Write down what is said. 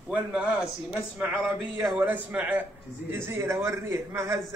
والمآسي، مسمع عربية ولا اسمع جزيرة، والريح ما هز.